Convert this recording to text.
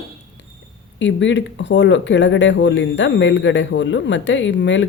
ಈ ಬೀಡ್ ಹೋಲು ಕೆಳಗಡೆ ಹೋಲಿಂದ ಮೇಲ್ಗಡೆ ಹೋಲು ಮತ್ತು ಈ.